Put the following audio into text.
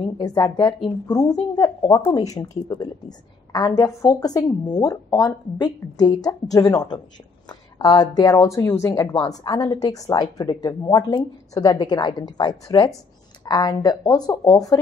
Is that they're improving their automation capabilities and they're focusing more on big data driven automation. They are also using advanced analytics like predictive modeling so that they can identify threats, and also offering